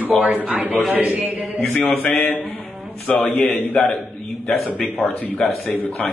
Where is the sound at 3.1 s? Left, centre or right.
Left.